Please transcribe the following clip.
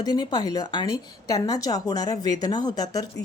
पाहिलं आणि त्यांना ज्या होणाऱ्या वेदना होत्या, तर.